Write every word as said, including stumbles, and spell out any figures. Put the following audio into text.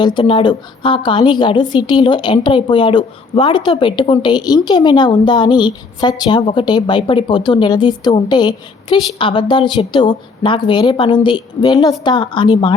వెళ్తున్నాడు. ఆ కాళీగాడు సిటీలో ఎంటర్ అయిపోయాడు. వాడితో పెట్టుకుంటే ఇంకేమైనా ఉందా అని సత్య ఒకటే భయపడిపోతూ నిలదీస్తూ ఉంటే క్రిష్ అబద్ధాలు చెప్తూ నాకు వేరే పనుంది, వెళ్ళొస్తా అని మాట.